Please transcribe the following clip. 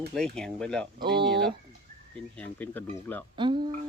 เลยแห้งไปแล้ว โอ้ อยู่ในนี่แล้ว เป็นแห้งเป็นกระดูกแล้ว